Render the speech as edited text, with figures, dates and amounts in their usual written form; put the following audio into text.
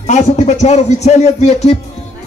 Асо Тибачаров и целият ви екип.